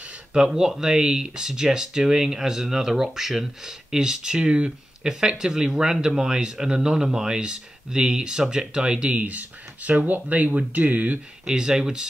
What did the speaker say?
But what they suggest doing as another option is to effectively randomize and anonymize the subject IDs. So what they would do is they would